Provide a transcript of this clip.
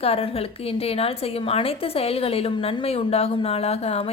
காரர்களுக்கு இன்றைய நாள் செய்யும் அனைத்து செயல்களிலும் நன்மை உண்டாகும் நாளாக.